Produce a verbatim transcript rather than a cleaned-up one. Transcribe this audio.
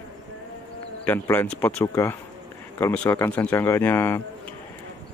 Dan blind spot juga. Kalau misalkan sancanganya.